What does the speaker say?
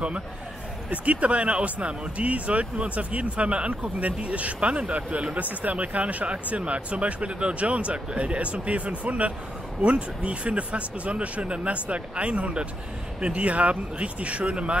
Komme. Es gibt aber eine Ausnahme und die sollten wir uns auf jeden Fall mal angucken, denn die ist spannend aktuell und das ist der amerikanische Aktienmarkt, zum Beispiel der Dow Jones aktuell, der S&P 500 und, wie ich finde, fast besonders schön der Nasdaq 100, denn die haben richtig schöne